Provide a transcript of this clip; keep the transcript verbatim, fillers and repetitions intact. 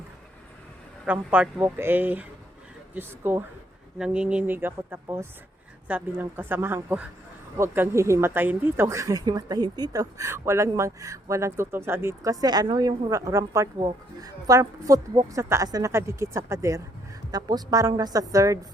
Rampart Walk eh, Diyos ko, nanginginig ako tapos sabi ng kasamahan ko, huwag kang hihimatayin dito, huwag kang hihimatayin dito. Walang mang, walang tutol sa dito. Kasi ano yung ra- Rampart Walk, parang footwalk sa taas na nakadikit sa pader. Tapos parang nasa third.